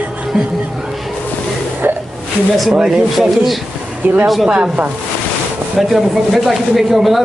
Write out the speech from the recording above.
Começa aqui o Olha, esse aí, pessoal todos. ele é o Papa. Vai tirar uma foto. Mete lá aqui também, aqui ao meu lado.